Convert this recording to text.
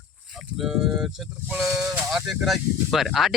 आपलं क्षेत्रफळ 8 एकर आहे. बरं, 8.